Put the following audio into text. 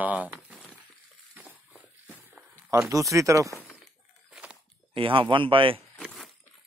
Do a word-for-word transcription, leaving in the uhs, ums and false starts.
रहा है। और दूसरी तरफ यहाँ वन बाय।